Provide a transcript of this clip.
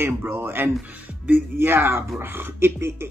Bro. And yeah, bro, it